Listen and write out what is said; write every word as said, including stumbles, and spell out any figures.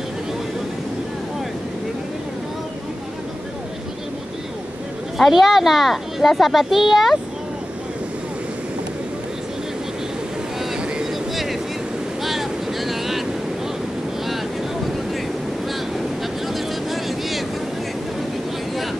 Ariana, las zapatillas. No puedes decir para porque te da la gana. Ah, cuatro tres. O sea, la pelota está en movimiento.